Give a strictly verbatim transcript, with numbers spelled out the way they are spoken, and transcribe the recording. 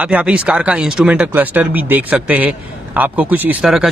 आप यहाँ पे इस कार का इंस्ट्रूमेंटल क्लस्टर भी देख सकते हैं। आपको कुछ इस तरह का।